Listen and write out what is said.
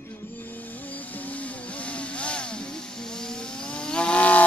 (no speech)